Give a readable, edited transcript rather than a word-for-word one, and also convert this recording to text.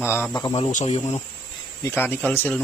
Baka malusaw yung ano, mechanical seal.